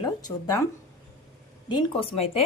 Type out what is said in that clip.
చూద్దాం. దీనికోసమైతే.